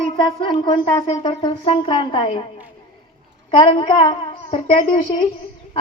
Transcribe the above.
होळीचा सण कोणता असेल तर तो संक्रांत आहे. कारण का तर त्या दिवशी.